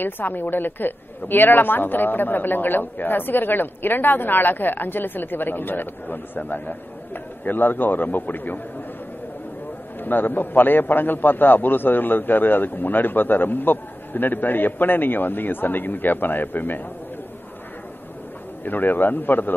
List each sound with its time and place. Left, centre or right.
0.0 s a man's voice: left
9.9 s a man's voice: left
18.6 s a man's voice: left